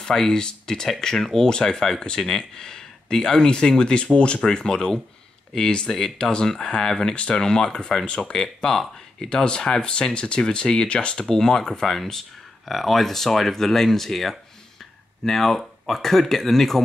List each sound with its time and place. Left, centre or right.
0.0 s speech: centre
11.2 s speech: centre